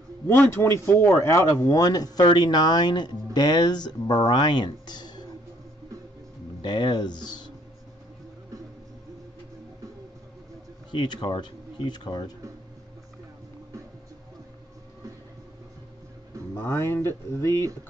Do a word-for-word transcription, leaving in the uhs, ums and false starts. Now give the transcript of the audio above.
one twenty-four out of one thirty-nine, Dez Bryant. Dez. Huge card. Huge card. Mind the